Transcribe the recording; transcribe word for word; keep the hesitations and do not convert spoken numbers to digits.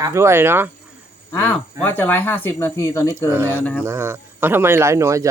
ด้วยเนาะ อ้าวว่าจะไลฟ์ห้าสิบนาทีตอนนี้เกินแล้วนะครับ นะฮะเอาทำไมไลฟ์น้อยจัง?